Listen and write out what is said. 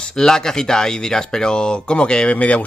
La cajita, y dirás, pero ¿cómo que media?